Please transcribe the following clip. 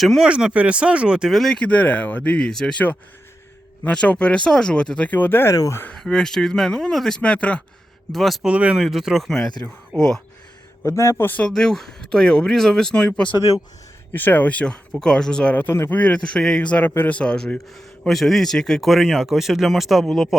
Чи можна пересаджувати великі дерева? Дивіться, все. Почав пересаджувати таке дерево вище від мене, воно десь метра 2,5 до 3 метрів. О, одне я посадив, то я обрізав весною, посадив. І ще ось о, покажу зараз, то не повірите, що я їх зараз пересаджую. Ось, о, дивіться, який кореняка, ось о для масштабу лопата.